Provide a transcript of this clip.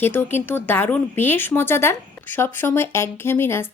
খেতেও কিন্তু দারুণ, বেশ মজাদার। সব সময় একঘেয়েমি নাস্তা।